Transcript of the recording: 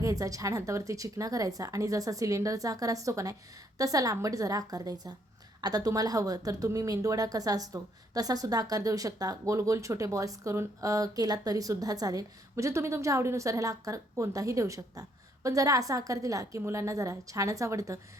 घ्यायचा, छान हातावरती चिकना करायचा आणि जसा सिलेंडरचा आकार असतो का नाही तसा लांबट जरा आकार द्यायचा. आता तुम्हाला हवं तर तुम्ही मेंदूवडा कसा असतो तसासुद्धा आकार देऊ शकता. गोल गोल छोटे बॉल्स करून केला तरीसुद्धा चालेल. म्हणजे तुम्ही तुमच्या आवडीनुसार ह्याला आकार कोणताही देऊ शकता. पण जरा असा आकार दिला की मुलांना जरा छानच आवडतं.